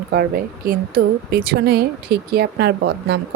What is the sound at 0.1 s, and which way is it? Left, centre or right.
Speech, right.